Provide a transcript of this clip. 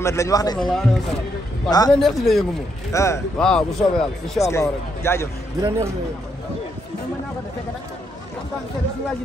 Lañ wax de. Waaw, dina neex, dina yëngu moom. Waaw, bu soobee Yàlla, incha Allah rek. Jaajëf. Dina neex, dina yëngu.